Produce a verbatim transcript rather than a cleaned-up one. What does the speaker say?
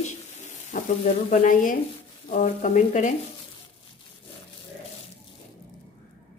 आप लोग ज़रूर बनाइए और कमेंट करें।